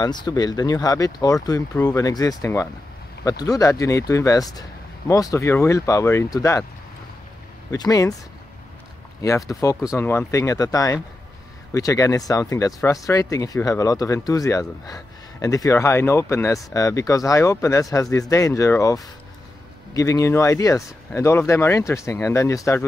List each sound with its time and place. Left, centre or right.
0.0 s speech: centre
7.7 s speech: centre
9.2 s speech: centre